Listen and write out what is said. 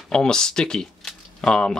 Almost sticky.